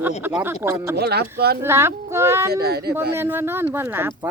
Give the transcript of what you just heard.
หลับก่อน โอ้ หลับก่อน หลับก่อน เสียดายเด้ บ่แม่นว่านอนบ่หลับ